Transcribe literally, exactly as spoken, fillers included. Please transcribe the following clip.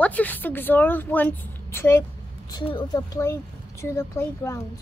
What if Stegosaurus went to, to the play to the playground?